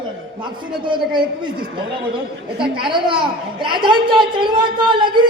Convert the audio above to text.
मागसून येतो त्याका 21 दिसतो. एवढा बदल? याचा कारण हा, राजांच्या चढवाचा लगीन.